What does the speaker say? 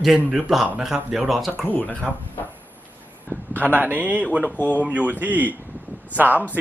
เย็นหรือเปล่านะครับ เดี๋ยวรอสักครู่นะครับ ขณะนี้อุณหภูมิอยู่ที่